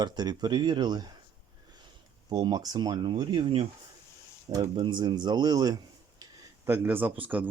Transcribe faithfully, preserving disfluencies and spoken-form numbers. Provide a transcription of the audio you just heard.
Картері перевірили по максимальному рівню. Е, Бензин залили. Так, для запуска.